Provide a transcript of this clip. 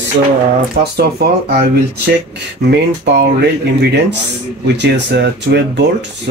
So first of all, I will check main power rail impedance, which is 12 volt.